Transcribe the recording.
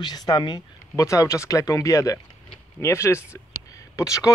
Perkusistami, bo cały czas klepią biedę. Nie wszyscy. Pod szkołę.